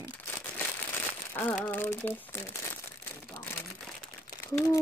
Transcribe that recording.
Oh, this is gone. Ooh.